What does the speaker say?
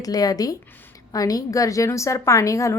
घेतले आधी आणि गरजेनुसार पाणी घालून.